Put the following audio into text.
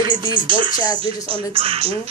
Look at these roach ass bitches on the.